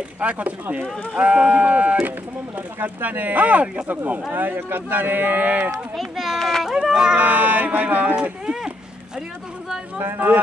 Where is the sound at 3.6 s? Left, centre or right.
Right.